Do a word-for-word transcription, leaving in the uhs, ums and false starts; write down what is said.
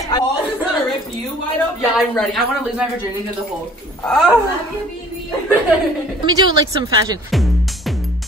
Hulk is gonna rip you wide open. Yeah, I'm ready. I want to lose my virginity to the Hulk. Oh. Let me do it like some fashion.